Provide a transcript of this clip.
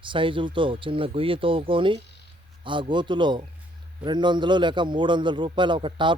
సైజులతో చిన్న గొయ్యి తవ్వుకొని ఆ గోతులో 200 లేక 300 రూపాయల ఒక.